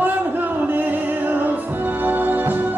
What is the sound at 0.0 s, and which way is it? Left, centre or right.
Music, right.